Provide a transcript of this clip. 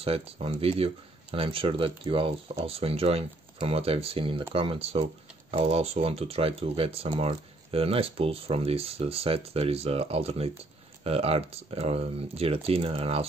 Set on video, and I'm sure that you are also enjoying from what I've seen in the comments. So I'll also want to try to get some more nice pulls from this set. There is alternate art Giratina and